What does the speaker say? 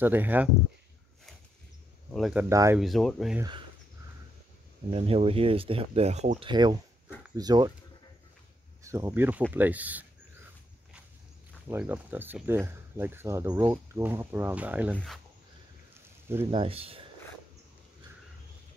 That they have like a dive resort right here, and then over here is they have the hotel resort. So beautiful place. Like up, that's up there, like the road going up around the island. Really nice.